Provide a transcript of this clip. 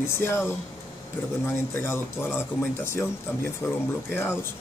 Iniciado, pero que no han entregado toda la documentación, también fueron bloqueados.